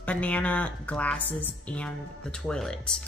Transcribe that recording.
Banana, glasses, and the toilet.